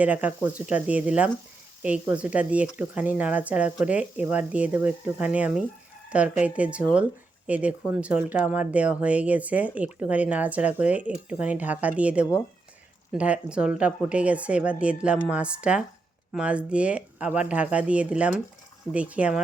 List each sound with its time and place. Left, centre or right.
0.0 s speech: centre